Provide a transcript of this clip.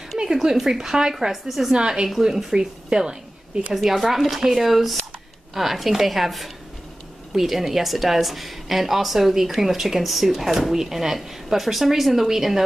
Make a gluten-free pie crust. This is not a gluten-free filling because the au gratin potatoes, I think they have wheat in it. Yes, it does. And also the cream of chicken soup has wheat in it. But for some reason the wheat in